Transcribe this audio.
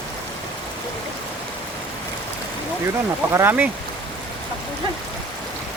Yun o, napakarami. Tapunan.